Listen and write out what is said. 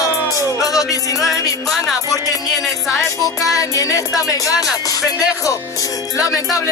No 2019, mi pana, porque ni en esa época ni en esta me ganas, pendejo. Lamentable.